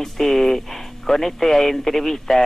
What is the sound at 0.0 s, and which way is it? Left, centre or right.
Speech, centre.